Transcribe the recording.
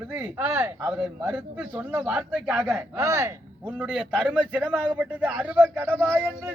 அவரை மறுத்து சொன்ன வார்த்தைக்காக உன்னுடைய தரும சிரமாகப்பட்டது அருவ கடவா என்று.